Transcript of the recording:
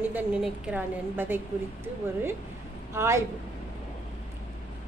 மனிதன் நினைக்கிறான் என்பதை குறித்து ஒரு ஆய்வு.